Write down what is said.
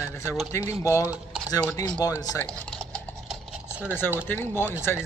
There's a rotating ball. There's a rotating ball inside. So there's a rotating ball inside.